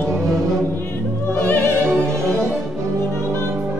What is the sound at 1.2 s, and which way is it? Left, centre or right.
Music, left.